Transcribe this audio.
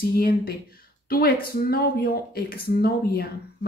Siguiente, tu exnovio, exnovia.